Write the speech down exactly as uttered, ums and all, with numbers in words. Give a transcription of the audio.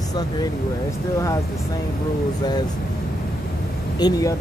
Sucker anywhere. It still has the same rules as any other.